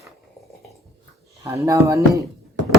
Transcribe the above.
ঠান্ডা মানে।